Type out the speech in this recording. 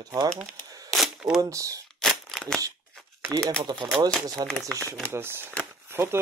Hagen. Und ich gehe einfach davon aus, es handelt sich um das vierte.